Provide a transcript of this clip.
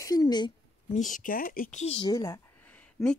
Filmer Mishka et qui j'ai là? Mais